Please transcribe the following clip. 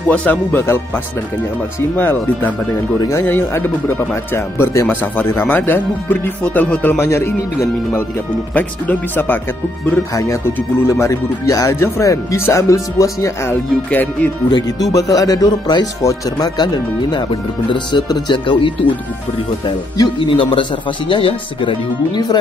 Puasamu bakal pas dan kenyang maksimal. Ditambah dengan gorengannya yang ada beberapa macam. Bertema safari Ramadan, bukber di Votel Hotel Manyar ini dengan minimal 30 pax udah bisa paket bukber hanya Rp75.000 aja, friend. Bisa ambil sepuasnya, all you can eat. Udah gitu bakal ada door prize, voucher makan dan menginap. Bener-bener seterjangkau itu untuk bukber di hotel. Yuk, ini nomor reservasinya ya, segera dihubungi, friend.